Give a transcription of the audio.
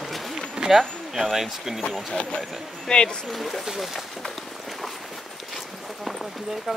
Ja? Ja, alleen ze kunnen niet door ons huid bijten. Nee, dat is niet.